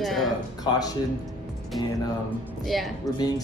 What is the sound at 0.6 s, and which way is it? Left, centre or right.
Speech, centre.